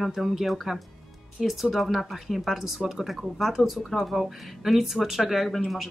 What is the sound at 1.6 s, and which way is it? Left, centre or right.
Speech, centre.